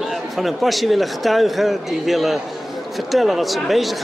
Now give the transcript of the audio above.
Van hun passie willen getuigen, die willen vertellen wat ze bezig.